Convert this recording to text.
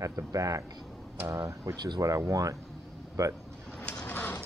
at the back, which is what I want. But